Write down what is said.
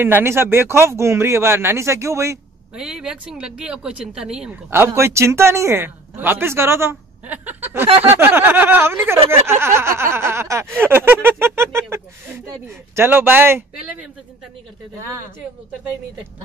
नानी साहब बेखौफ घूम रही है बाहर। नानी साहब क्यों भाई? भाई वैक्सीन लग गई, अब कोई चिंता नहीं है हमको। अब कोई चिंता नहीं है, वापिस करो तो। अब नहीं करोगे? चिंता नहीं है। चलो बाय। पहले भी हम तो चिंता नहीं करते थे, नीचे हम उतरते ही नहीं थे।